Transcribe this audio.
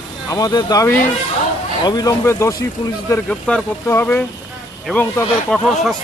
আমাদের দাবি, অবিলম্বে দোষী পুলিশদের গ্রেপ্তার করতে হবে এবং তাদের কঠোর শাস্তি।